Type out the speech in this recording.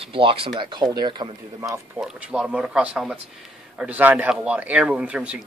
Block some of that cold air coming through the mouthport, which a lot of motocross helmets are designed to have a lot of air moving through them so you